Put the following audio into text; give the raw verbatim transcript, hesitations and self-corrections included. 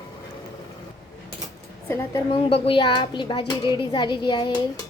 चला तर मग बघूया, आपली भाजी रेडी झालेली आहे.